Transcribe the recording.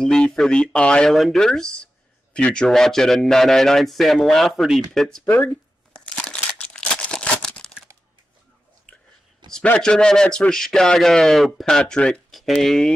Lee for the Islanders. Future Watch at a 999, Sam Lafferty, Pittsburgh. Spectrum MX for Chicago, Patrick Kane.